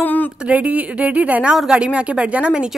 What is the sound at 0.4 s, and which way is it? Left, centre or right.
A woman's voice, right.